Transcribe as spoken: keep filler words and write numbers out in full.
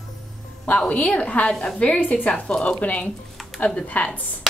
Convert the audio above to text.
Wow, we have had a very successful opening of the pets.